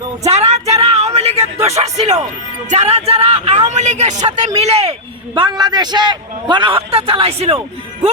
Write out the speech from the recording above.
যারা যারা আওয়ামী লীগের দোসর ছিল, যারা যারা আওয়ামী লীগের সাথে মিলে বাংলাদেশে গণহত্যা চালাইছিল,